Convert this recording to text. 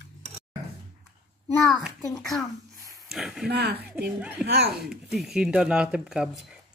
Nach dem Kampf. Nach dem Kampf. Die Kinder nach dem Kampf.